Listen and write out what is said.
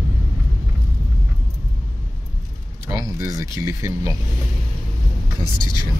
Oh, this is the Kilifi North constituency.